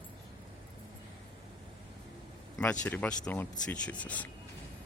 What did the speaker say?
Ввечері, бачите, воно підсвічується все.